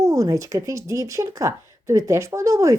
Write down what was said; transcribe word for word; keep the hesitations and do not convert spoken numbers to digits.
Унечка, ти ж дівчинка, тобі теж подобаються.